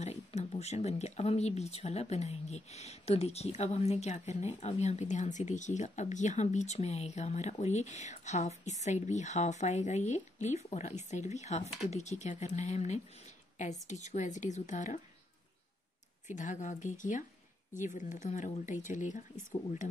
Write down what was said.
हमारा इतना पोर्शन बन गया। अब हम ये बीच वाला बनाएंगे। तो देखिए अब हमने क्या करना है, अब यहाँ पे ध्यान से देखिएगा। अब यहाँ बीच में आएगा हमारा और ये हाफ, इस साइड भी हाफ आएगा ये लीफ और इस साइड भी हाफ। तो देखिए क्या करना है, हमने एज स्टिच को as it is उतारा, फिर धागा आगे किया, ये बंदा तो हमारा उल्टा ही चलेगा, इसको उल्टा।